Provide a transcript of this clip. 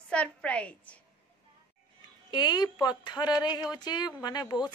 Surprise. ଏଇ ପଥରରେ ହେଉଛି ମାନେ ବହୁତ।